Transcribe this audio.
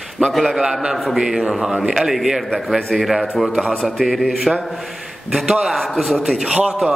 Akkor legalább nem fog éhen halni. Elég érdekvezérelt volt a hazatérése, de találkozott egy hatalmas